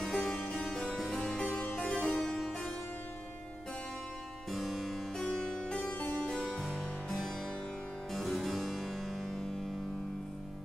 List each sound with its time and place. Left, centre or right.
0.0 s harpsichord: centre
4.5 s music: centre
5.2 s harpsichord: centre
5.9 s harpsichord: left
6.2 s harpsichord: centre